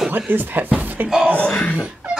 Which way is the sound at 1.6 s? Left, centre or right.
Left.